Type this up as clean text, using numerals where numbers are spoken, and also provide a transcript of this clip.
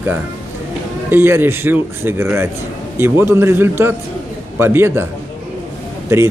И я решил сыграть. И вот он результат. Победа. 3.